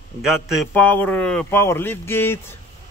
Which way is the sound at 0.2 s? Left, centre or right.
Centre.